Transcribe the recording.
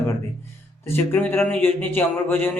करते. तर शेतकरी मित्रांनो, योजनेची अंमलबजावणी.